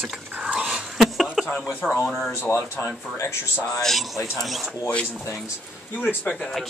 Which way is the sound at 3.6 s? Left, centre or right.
Centre.